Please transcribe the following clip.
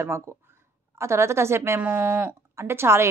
మాకు. ఆ తర్వాత కాసేపు మేము అంటే చాలా.